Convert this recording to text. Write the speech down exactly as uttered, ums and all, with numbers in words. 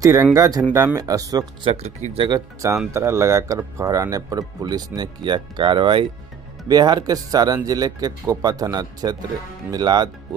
तिरंगा झंडा में अशोक चक्र की जगह चांद तारा लगाकर फहराने पर पुलिस ने किया कार्रवाई। बिहार के सारण जिले के कोपा थाना क्षेत्र मिलाद।